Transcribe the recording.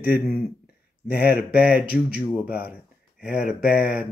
They had a bad juju about it. It had a bad.